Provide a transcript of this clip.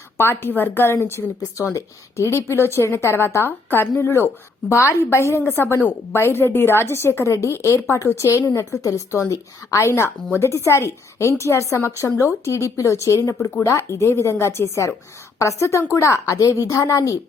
Party వర్గాల నుంచి వినిపిస్తోంది. టీడీపీలో చేరిన తర్వాత కర్నూలులో భారీ బహిరంగ సభను బైరెడ్డి రాజశేఖర్ రెడ్డి ఏర్పాట్లు చేయనున్నట్లు తెలుస్తోంది. ఆయన మొదటిసారి ఎన్టీఆర్ సమక్షంలో టీడీపీలో చేరినప్పుడు కూడా ఇదే విధంగా చేశారు. ప్రస్తుతం కూడా అదే విధానాన్ని